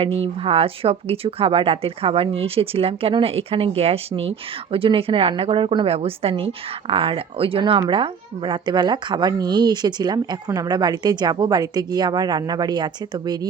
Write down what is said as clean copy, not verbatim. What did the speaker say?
ভাত সব কিছু খাবার, রাতের খাবার নিয়ে এসেছিলাম। কেননা এখানে গ্যাস নেই, ওই জন্য এখানে রান্না করার কোনো ব্যবস্থা নেই। আর ওই জন্য আমরা রাতেরবেলা খাবার নিয়েই এসেছিলাম। এখন আমরা বাড়িতে যাব, বাড়িতে গিয়ে আবার রান্নাবাড়ি আছে, তো বেরিয়ে।